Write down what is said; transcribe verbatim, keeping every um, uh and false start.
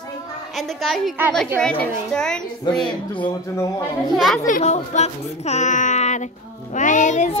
And the guy who collects random stones wins. He has a Roblox card. Why is